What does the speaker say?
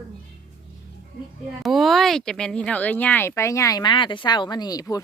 โอ้ย จะแม่นพี่น้องเอ้ย ย้ายไปย้ายมาแต่เช้ามานี่พู้น